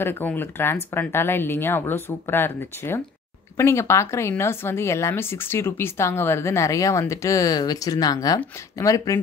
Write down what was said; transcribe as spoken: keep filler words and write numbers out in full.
இருக்குது உங்களுக்கு, டிரான்ஸ்பரண்ட்டாலாம் இல்லைங்க, அவ்வளோ சூப்பராக இருந்துச்சு. இப்போ நீங்கள் பார்க்குற இன்னர்ஸ் வந்து எல்லாமே சிக்ஸ்டி ருபீஸ் தாங்க வருது. நிறையா வந்துட்டு வச்சுருந்தாங்க. இந்த மாதிரி பிரிண்ட்.